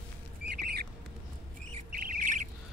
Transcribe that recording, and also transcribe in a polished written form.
(no speech)